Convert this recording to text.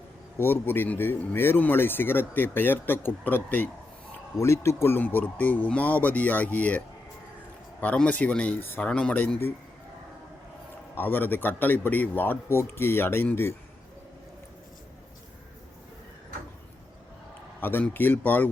போர் புரிந்து மேருமலை சிகரத்தை பெயர்த்த குற்றத்தை ஒழித்து கொள்ளும் பொருட்டு உமாபதியாகிய பரமசிவனை சரணமடைந்து அவரது கட்டளைப்படி வாட்போக்கியை அடைந்து அதன் கீழ்ப்பால்.